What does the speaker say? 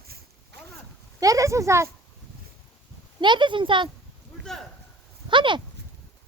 Neredesin sen? Neredesin sen? Burada. Hani?